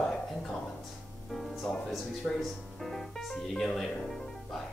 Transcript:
And comment. That's all for this week's phrase. See you again later. Bye.